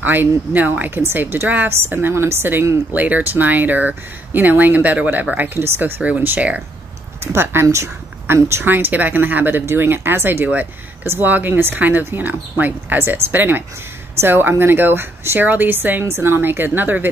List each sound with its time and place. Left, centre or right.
0.0 s speech: right
5.6 s speech: right
7.6 s speech: right